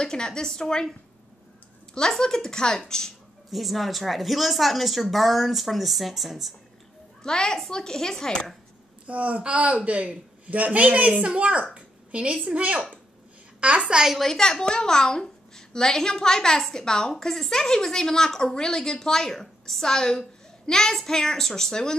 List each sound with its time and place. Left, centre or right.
0.0 s a child's voice: centre
2.0 s a child's voice: centre
3.4 s a woman's voice: centre
7.2 s a child's voice: centre
9.0 s a woman's voice: right
11.7 s a sound: right
12.4 s a woman's voice: right
13.9 s a woman's voice: centre
14.2 s a child's voice: centre